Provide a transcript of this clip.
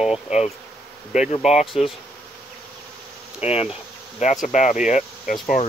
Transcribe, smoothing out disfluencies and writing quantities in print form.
Of bigger boxes, and that's about it as far